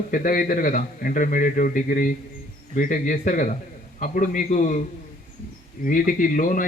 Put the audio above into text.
పెద్దగా అవుతారు కదా, intermediate, degree, BTech చేస్తారు కదా, అప్పుడు మీకు వీటికి లోన్.